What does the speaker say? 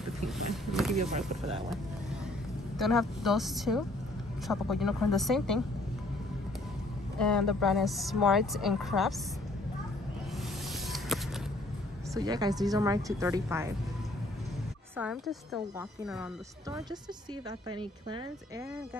The pink one. Let me give you a barcode for that one. Don't have those two. Tropical Unicorn, the same thing. And the brand is Smarts and Crafts. So yeah, guys, these are marked to 35. So I'm just still walking around the store just to see if I find any clearance. And guys,